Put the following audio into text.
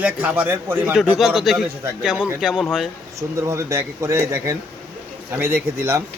খাবারের পরিমাণ একটু ঢুকান তো দেখি কেমন কেমন হয়। সুন্দরভাবে ব্যাগে করে দেখেন আমি রেখে দিলাম।